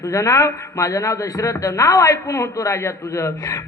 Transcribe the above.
तुझं नाव? माझं नाव दशरथ. नाव ऐकून होतो राजा तुझं.